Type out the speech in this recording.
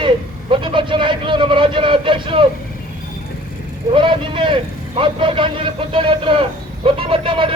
ಪ್ರತಿಪಕ್ಷ ನಾಯಕರು, ನಮ್ಮ ರಾಜ್ಯದ ಅಧ್ಯಕ್ಷರು ಇವರ ನಿನ್ನೆ ಮಹಾತ್ಮ ಗಾಂಧಿ ಪುತ್ಥಳಿ ಹತ್ರ ಪ್ರತಿಭಟನೆ ಮಾಡಿ.